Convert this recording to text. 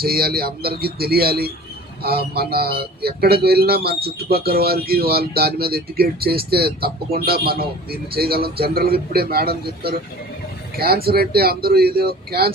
చేయాలి, అందరికీ తెలియాలి. మన ఎక్కడికి వెళ్ళినా మన చుట్టుపక్కల వారికి వాళ్ళు దాని మీద ఎడ్యుకేట్ చేస్తే తప్పకుండా మనం దీన్ని చేయగలం. జనరల్గా ఇప్పుడే మేడం చెప్పారు, క్యాన్సర్ అంటే అందరూ ఏదో క్యాన్సర్.